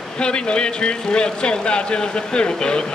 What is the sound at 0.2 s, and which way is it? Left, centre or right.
Speech, left.